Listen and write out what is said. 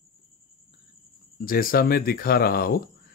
जैसा मैं दिखा रहा हूँ।